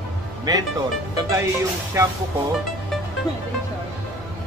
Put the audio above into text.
Menthol. Kagaya yung shampoo ko.